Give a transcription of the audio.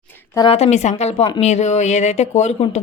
తర్వాత మీ సంకల్పం, మీరు ఏదైతే కోరుకుంటున్నారో.